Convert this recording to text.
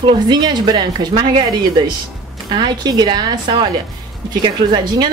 Florzinhas brancas, margaridas. Ai, que graça, olha. Fica cruzadinha.